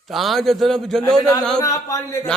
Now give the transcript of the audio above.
कहाँ जतना बिछंदो ना। आप पानी लेकर।